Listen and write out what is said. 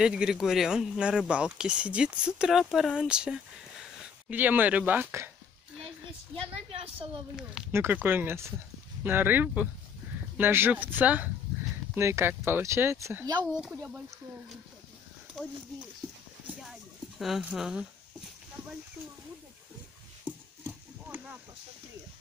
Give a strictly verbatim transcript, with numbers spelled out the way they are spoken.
Григорий, он на рыбалке сидит с утра пораньше. Где мой рыбак? Я здесь, я на мясо ловлю. Ну какое мясо? На рыбу? На живца? Ну и как получается? Я окуня большого вытянул. Вот здесь, в яме. Ага. На большую удочку. О, на, посмотри.